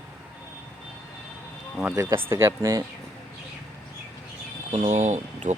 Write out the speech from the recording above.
আমাদের কাছ থেকে আপনি কোনো।